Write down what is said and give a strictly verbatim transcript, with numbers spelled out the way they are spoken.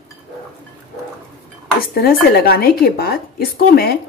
इस तरह से लगाने के बाद इसको मैं